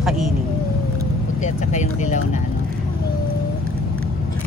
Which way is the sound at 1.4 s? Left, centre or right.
Centre.